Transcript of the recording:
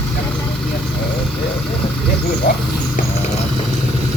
โอเค โอเค เทพื้นเหรอ